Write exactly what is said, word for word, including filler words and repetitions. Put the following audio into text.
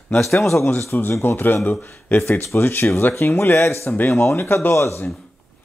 Nós temos alguns estudos encontrando efeitos positivos. Aqui em mulheres também, uma única dose.